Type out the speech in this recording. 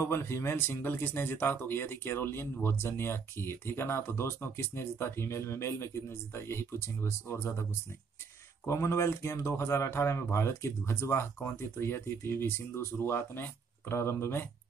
Open female single किसने जीता? तो ये थी कैरोलिन वोजनियाकी, ठीक है ना। तो दोस्तों किसने जीता फीमेल में, मेल में किसने जीता, यही पूछेंगे बस, और ज्यादा कुछ नहीं। कॉमनवेल्थ गेम 2018 में भारत की ध्वजवाहक कौन थी? तो यह थी पीवी सिंधु शुरुआत में, प्रारंभ में।